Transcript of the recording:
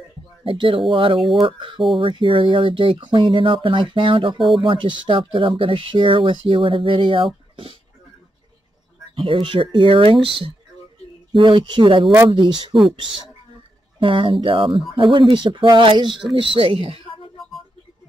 I did a lot of work over here the other day cleaning up, and I found a whole bunch of stuff that I'm going to share with you in a video. Here's your earrings. Really cute. I love these hoops. And I wouldn't be surprised. Let me see.